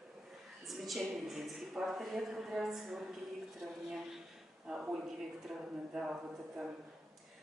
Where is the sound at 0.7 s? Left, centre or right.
Centre.